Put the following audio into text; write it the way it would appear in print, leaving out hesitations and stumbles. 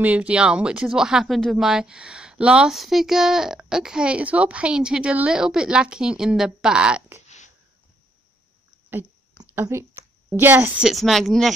Move the arm, which is what happened with my last figure. Okay, it's well painted, a little bit lacking in the back. I think, yes, it's magnetic.